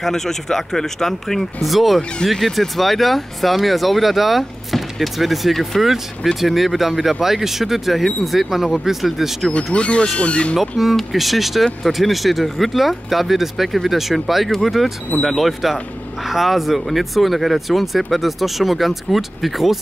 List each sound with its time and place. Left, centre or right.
0.0 s speech: centre
9.8 s speech: left
10.6 s speech: centre